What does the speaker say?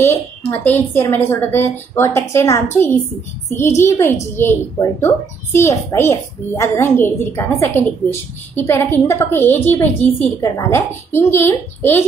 தேல்ஸ் theorem என்ன சொல்கிறது? வேர்டெக்ஸ்லேயே ஆரம்பிச்சு easy. CG by GA equal to CF by FB. அதுதான் இங்கே எழுதியிருக்காங்க செகண்ட் இக்குவேஷன். இப்போ எனக்கு இந்த பக்கம் AG by GC இருக்கிறதுனால இங்கேயும் ஏஜி.